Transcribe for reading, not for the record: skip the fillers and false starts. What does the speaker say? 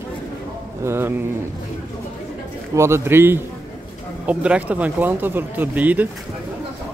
We hadden drie opdrachten van klanten voor te bieden.